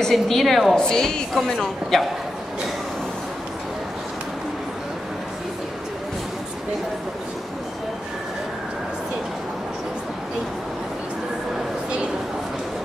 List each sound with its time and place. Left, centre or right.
0.1 s a woman's voice: centre
0.7 s a woman's voice: centre